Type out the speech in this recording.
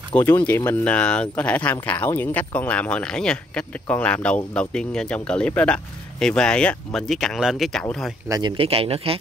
Cô chú anh chị mình có thể tham khảo những cách con làm hồi nãy nha, cách con làm đầu tiên trong clip đó đó. Thì về á, mình chỉ cần lên cái chậu thôi là nhìn cái cây nó khác.